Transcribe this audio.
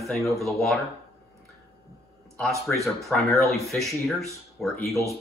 Thing over the water. Ospreys are primarily fish eaters, where eagles